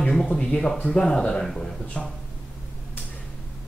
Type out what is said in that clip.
유머 코드 이해가 불가능하다라는 거예요. 그렇죠?